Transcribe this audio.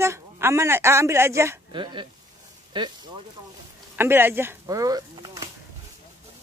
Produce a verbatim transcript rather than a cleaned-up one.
Aman, ambil aja. Eh, eh, eh. Ambil aja. Oh.